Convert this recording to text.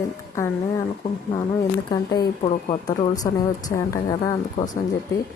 అని అనుకుంటున్నాను. ఎందుకంటే ఇప్పుడు కొత్త రూల్స్ అనేవి వచ్చాయంట కదా, అందుకోసం చెప్పి.